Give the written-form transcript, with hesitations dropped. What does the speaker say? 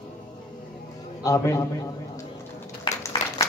Amen.